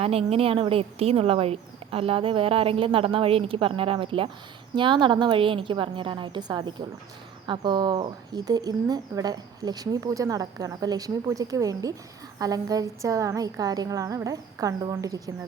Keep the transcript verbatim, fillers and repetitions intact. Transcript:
ഞാൻ എങ്ങനെയാണ് ഇവിടെ എത്തി എന്നുള്ള വഴി, അല്ലാതെ വേറെ ആരെങ്കിലും നടന്ന വഴി എനിക്ക് പറഞ്ഞു തരാൻ പറ്റില്ല. ഞാൻ നടന്ന വഴിയേ എനിക്ക് പറഞ്ഞു തരാനായിട്ട് സാധിക്കുള്ളൂ. അപ്പോൾ ഇത് ഇന്ന് ഇവിടെ ലക്ഷ്മി പൂജ നടക്കുകയാണ്. അപ്പോൾ ലക്ഷ്മി പൂജയ്ക്ക് വേണ്ടി അലങ്കരിച്ചതാണ് ഈ കാര്യങ്ങളാണ് ഇവിടെ കണ്ടുകൊണ്ടിരിക്കുന്നത്.